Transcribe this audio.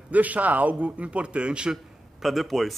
Deixar algo importante para depois.